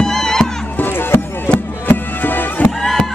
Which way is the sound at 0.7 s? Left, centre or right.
Left.